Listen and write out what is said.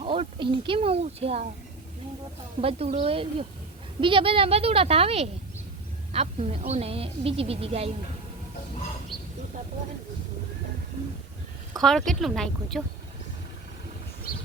ઓટ એને કેમ આવું છે? આ બતુડો એ ગયો. બીજા બધા બતુડા તો આવે આપ ઓને બીજી બીજી ગાયો. ખડ કેટલું નાખ્યું જો.